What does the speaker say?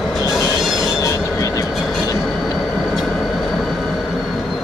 19 30 Charlie.